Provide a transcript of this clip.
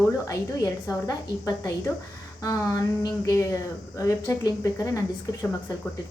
7/5/2025. ನಿಮಗೆ website link ಬೇಕಾದ್ರೆ ನಾನು ಡಿಸ್ಕ್ರಿಪ್ಷನ್ ಬಾಕ್ಸಲ್ಲಿ ಕೊಟ್ಟಿರ್ತೀನಿ.